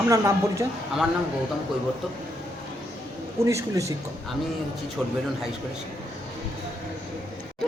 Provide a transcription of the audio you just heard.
আপনার নাম পরিচয়? আমার নাম গৌতম কৈবর্ত। কোন স্কুলের শিক্ষক? আমি হচ্ছি ছোটবেলুন হাই স্কুলের শিক্ষক।